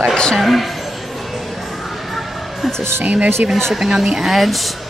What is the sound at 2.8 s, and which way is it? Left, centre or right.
Speech, right.